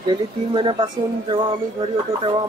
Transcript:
गेली 3 महिन्यापासून जेव्हा आम्ही घरी होतो तेव्हा.